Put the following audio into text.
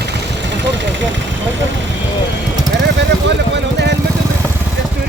പോലെ പോലെ ഒന്ന് ഹെൽമെറ്റ്. ജസ്റ്റ്.